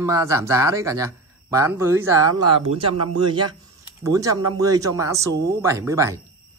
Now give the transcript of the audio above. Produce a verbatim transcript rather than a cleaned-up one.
Giảm giá đấy cả nhà. Bán với giá là bốn trăm năm mươi nhá. bốn trăm năm mươi cho mã số bảy mươi bảy.